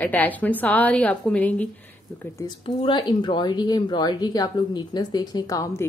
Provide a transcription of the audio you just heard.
Attachment सारी आपको मिलेंगी। Look at this, पूरा एम्ब्रॉयडरी है, एम्ब्रॉयडरी के आप लोग नीटनेस देख लें, काम देख।